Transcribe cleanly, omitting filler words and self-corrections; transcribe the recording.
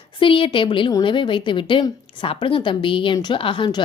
சிறிய டேபிளில் உணவை வைத்துவிட்டு, சாப்பிடுங்க தம்பி என்று அகன்றார்.